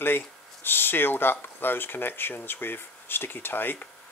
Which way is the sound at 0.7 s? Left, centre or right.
Left.